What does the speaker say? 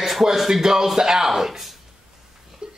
Next question goes to Alex.